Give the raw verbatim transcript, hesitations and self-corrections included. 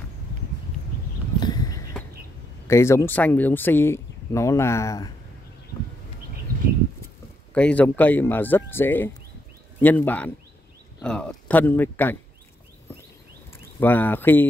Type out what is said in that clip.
Cái giống xanh với giống si nó là cái giống cây mà rất dễ nhân bản ở thân với cành, và khi.